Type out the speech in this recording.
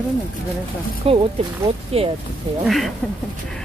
그러니까 그래서. 그거 어떻게 해야 돼요?